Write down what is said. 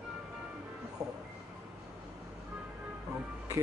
Okay.